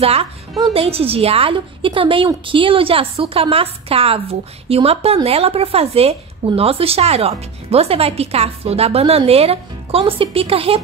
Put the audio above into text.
Um dente de alho e também 1 quilo de açúcar mascavo e uma panela para fazer o nosso xarope. Você vai picar a flor da bananeira como se pica.